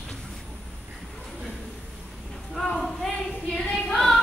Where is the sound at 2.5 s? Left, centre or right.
Centre.